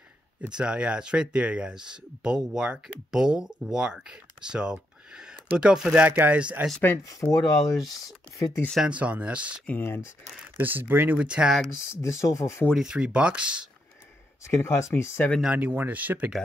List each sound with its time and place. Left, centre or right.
0.5 s speech: centre
7.3 s speech: left
8.4 s speech: left
8.8 s speech: centre
9.7 s speech: left
10.6 s speech: right
12.0 s speech: left
12.7 s speech: centre
14.4 s speech: left
15.5 s speech: right